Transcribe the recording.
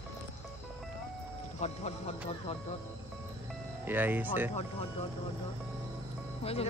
ধৰ ধৰ ধৰ ধৰ ধৰ ধৰ। এয়া আহিছে। ধৰ ধৰ ধৰ ধৰ ধৰ। হৈ গ'ল।